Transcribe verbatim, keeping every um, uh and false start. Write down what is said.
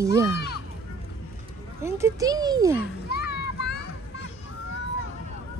Itu dia.